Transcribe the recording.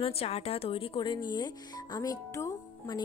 চাটা তৈরি করে নিয়ে আমি একটু মানে।